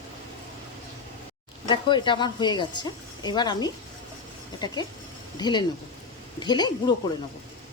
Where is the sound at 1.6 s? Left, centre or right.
Centre.